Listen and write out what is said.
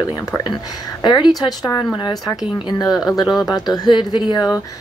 Really important. I already touched on when I was talking in the a little about the hood video.